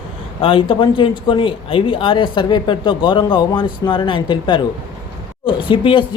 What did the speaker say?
ఇంత పని చేయించుకొని ఐవీఆర్ఎస్ సర్వే పేరుతో ఘోరంగా అవమానిస్తున్నారని ఆయన తెలిపారు. సిపిఎస్.